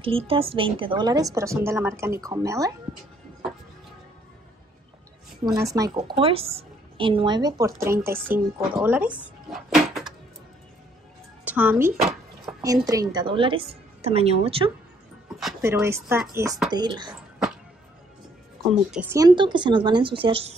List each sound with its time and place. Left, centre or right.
0.0 s a woman's voice: centre
5.5 s a woman's voice: centre
9.5 s a sound: centre
11.4 s a woman's voice: centre; by 14.7 s right
15.3 s a woman's voice: centre
18.7 s a woman's voice: centre